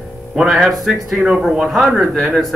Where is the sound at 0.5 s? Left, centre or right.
Centre.